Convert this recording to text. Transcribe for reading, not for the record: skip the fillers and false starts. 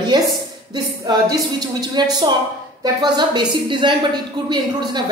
Yes, this which we had saw, that was a basic design, but it could be included in a